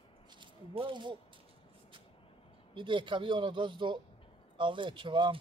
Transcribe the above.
U Volvu ide kamion odozdo, ali neće vam.